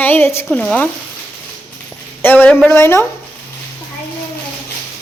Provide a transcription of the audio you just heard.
Maggi తెచ్చుకున్నావా? ఎవరెంబడి పోయినావు?